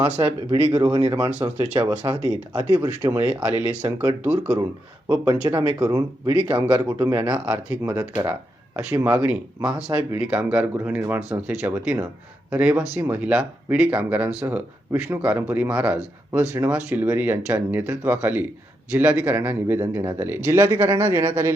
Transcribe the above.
मासाहेब विडी गृहनिर्माण संस्थेच्या वसाहतीत अतिवृष्टीमुळे आलेले संकट दूर करून व पंचनामे करून विडी कामगार कुटुंबियांना आर्थिक मदत करा, अशी मागणी महासाहेब विडी कामगार गृहनिर्माण संस्थेच्या वतीनं रहिवासी महिला विडी कामगारांसह विष्णू कारंपुरी महाराज व श्रीनिवास चिलवेरी यांच्या नेतृत्वाखाली जिल्हाधिकाऱ्यांना निवेदन देण्यात आले. जिल्हाधिकाऱ्यांना देण्यात आलेल्या.